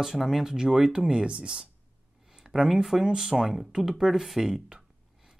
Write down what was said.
Relacionamento de 8 meses. Para mim foi um sonho, tudo perfeito.